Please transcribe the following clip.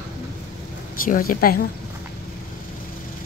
Chiều chị bay không?